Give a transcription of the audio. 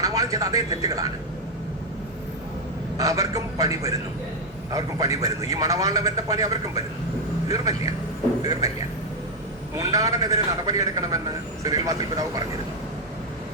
മണവാളൻ ചെയ്ത അതേ തെറ്റുകളാണ്. അവർക്കും പണി വരുന്നു, അവർക്കും പണി വരുന്നു. ഈ മണവാളന്റെ പണി അവർക്കും വരുന്നു. തീർന്നില്ല, തീർന്നില്ല. മുണ്ടാടനെതിരെ നടപടിയെടുക്കണമെന്ന് സിറിൽ വാസിൽ പിതാവ് പറഞ്ഞിരുന്നു.